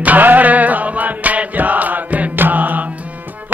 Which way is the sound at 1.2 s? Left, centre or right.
Right.